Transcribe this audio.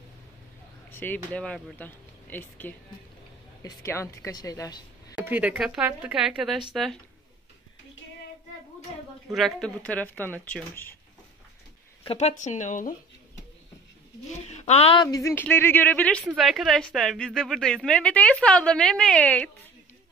Şey bile var burada. Eski. Eski antika şeyler. Kapıyı da kapattık arkadaşlar. Bir kere de buraya bakın. Burak da bu taraftan açıyormuş. Kapat şimdi oğlum. Aa, bizimkileri görebilirsiniz arkadaşlar. Biz de buradayız. Mehmet'e el salla Mehmet.